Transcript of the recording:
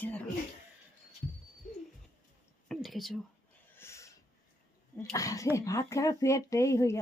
দেখেছো? আরে ভাত খাওয়ার পেটটাই হয়ে গেল।